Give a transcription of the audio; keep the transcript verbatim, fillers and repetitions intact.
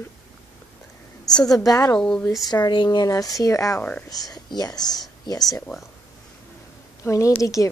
So the battle will be starting in a few hours. Yes, yes it will. We need to get